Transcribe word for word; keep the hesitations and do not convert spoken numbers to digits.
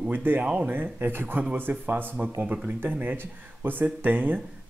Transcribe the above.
O ideal, né, é que quando você faça uma compra pela internet, você tenha